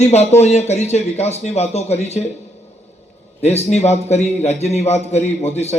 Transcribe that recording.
વાતો અહીંયા કરી છે, વિકાસની વાતો કરી છે, દેશની વાત કરી, રાજ્યની વાત કરી, મોદી સાહેબ.